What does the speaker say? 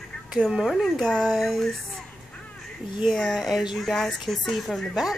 Good morning, guys. Yeah, as you guys can see from the back.